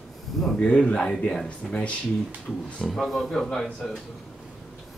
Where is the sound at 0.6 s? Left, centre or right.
Left.